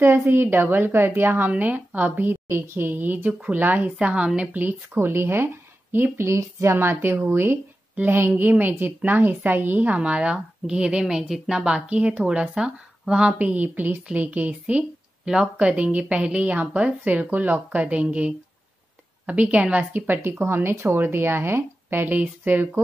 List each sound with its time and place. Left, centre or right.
0.0 s a woman's voice: right
1.5 s a woman's voice: right
7.9 s a sound: right
8.2 s a woman's voice: right
20.2 s a woman's voice: right
22.0 s a woman's voice: right